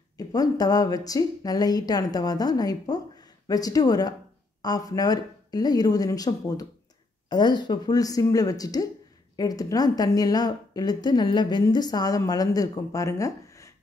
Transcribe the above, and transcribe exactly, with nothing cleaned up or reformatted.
இப்போ தவா வச்சு நல்லா ஹீட்டான தவா தான் நான் இப்போது வச்சுட்டு ஒரு of an hour இல்லை இருபது நிமிஷம் போதும். அதாவது ஃபுல் சிம்மில் வச்சுட்டு எடுத்துட்டோம்னா தண்ணியெல்லாம் இழுத்து நல்லா வெந்து சாதம் மலர்ந்து இருக்கும் பாருங்கள்.